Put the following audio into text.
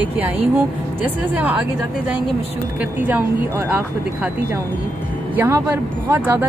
लेके आई हूँ। जैसे जैसे हम आगे जाते जाएंगे मैं शूट करती जाऊँगी और आपको दिखाती जाऊँगी। यहाँ पर बहुत ज़्यादा।